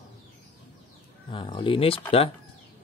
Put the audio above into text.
Nah, oli ini sudah.